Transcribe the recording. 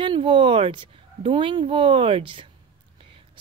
Words, doing words.